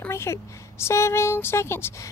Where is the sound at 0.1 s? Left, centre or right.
Left.